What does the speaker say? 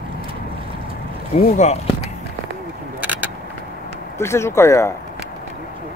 붕어가 뜰채 줄까, 얘?